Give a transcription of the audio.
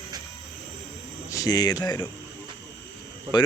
ഏതായാലും.